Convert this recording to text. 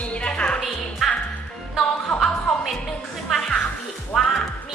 นี้นะคะ นี้อ่ะน้องเขาเอาคอมเมนต์หนึ่งขึ้นมาถามผิงว่า